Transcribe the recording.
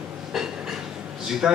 Ζητάει.